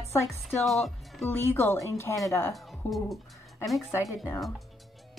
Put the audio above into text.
It's like still legal in Canada. Ooh, I'm excited now.